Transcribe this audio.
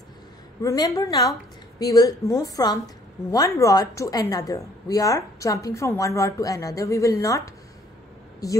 Remember now, we will move from one rod to another. We are jumping from one rod to another. We will not